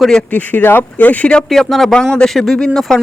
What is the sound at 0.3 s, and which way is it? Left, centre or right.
Speech, left.